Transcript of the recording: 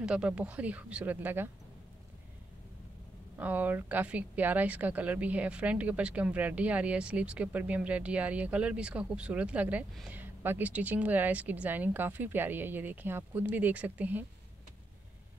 तौर पर बहुत ही खूबसूरत लगा और काफ़ी प्यारा इसका कलर भी है। फ्रंट के ऊपर इसकी एम्ब्रॉयडरी आ रही है, स्लीव्स के ऊपर भी एम्ब्रॉयडरी आ रही है। कलर भी इसका खूबसूरत लग रहा है। बाकी स्टिचिंग वगैरह इसकी डिज़ाइनिंग काफ़ी प्यारी है। ये देखें, आप खुद भी देख सकते हैं।